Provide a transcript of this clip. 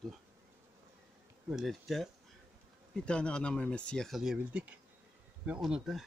Böylelikle bir tane ana memesi yakalayabildik ve onu da.